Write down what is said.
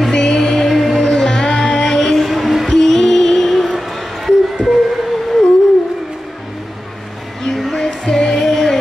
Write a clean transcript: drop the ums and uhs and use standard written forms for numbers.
Living life peace. You may say.